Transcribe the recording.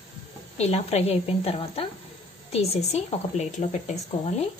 ఇలా ఫ్రై అయిపోయిన తర్వాత తీసేసి ఒక ప్లేట్లో పెట్టేసుకోవాలి.